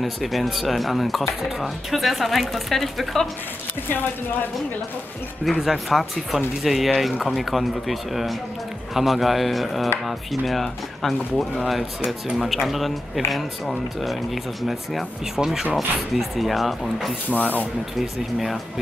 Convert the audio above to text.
Events einen anderen Kost zu tragen. Ich muss erst mal meinen Kurs fertig bekommen. Ich bin ja heute nur halb rumgelaufen. Wie gesagt, Fazit von dieser jährigen Comic-Con wirklich hammergeil, war viel mehr angeboten als jetzt in manch anderen Events und im Gegensatz zum letzten Jahr. Ich freue mich schon auf das nächste Jahr und diesmal auch mit wesentlich mehr.